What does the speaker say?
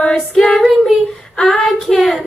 Scaring me, I can't.